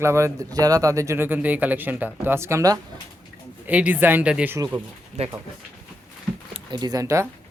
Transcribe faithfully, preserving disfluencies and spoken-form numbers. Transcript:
লাভার যারা, তাদের জন্য কিন্তু এই কালেকশনটা। তো আজকে আমরা এই ডিজাইনটা দিয়ে শুরু করব। দেখো এই ডিজাইনটা।